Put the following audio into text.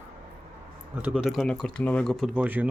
Dlatego tego na kartonowego podwozie.